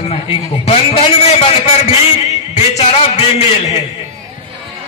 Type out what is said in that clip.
बंधन में बंधकर भी बेचारा बेमेल है।